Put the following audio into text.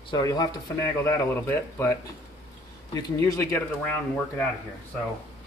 So you'll have to finagle that a little bit, but you can usually get it around and work it out of here. So.